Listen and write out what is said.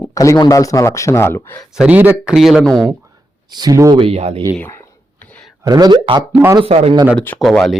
కలిగి ఉండాల్సిన లక్షణాలు: శరీర క్రియలను సిలువ వేయాలి. రెండోది ఆత్మానుసారంగా నడుచుకోవాలి.